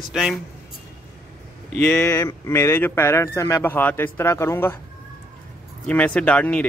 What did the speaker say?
इस टाइम ये मेरे जो पेरेंट्स हैं, मैं अब हाथ इस तरह करूँगा, ये मेरे से डर नहीं रहे।